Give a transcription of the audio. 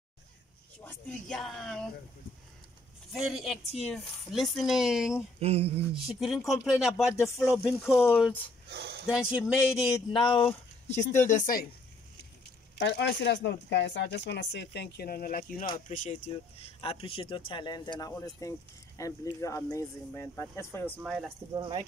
She was still young, very active, listening. She couldn't complain about the floor being cold. Then she made it. Now she's still the same. But on a serious note, guys, I just want to say thank you. I appreciate you. I appreciate your talent, and I always think and believe you're amazing, man. But as for your smile, I still don't like.